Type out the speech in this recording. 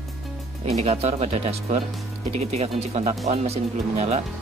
indikator pada dashboard. Jadi ketika kunci kontak on, mesin belum menyala.